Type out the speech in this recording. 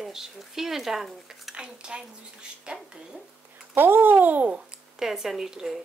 Sehr schön. Vielen Dank. Einen kleinen süßen Stempel. Oh, der ist ja niedlich.